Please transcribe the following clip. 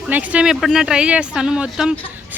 Next time ఎప్పుడన్నా try చేస్తాను మొత్తం.